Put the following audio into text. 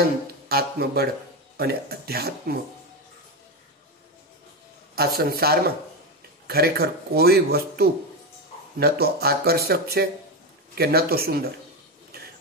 આત્મબળ અને અધ્યાત્મ. આ સંસારમાં ખરેખર કોઈ વસ્તુ ન તો આકર્ષક છે કે ન તો સુંદર.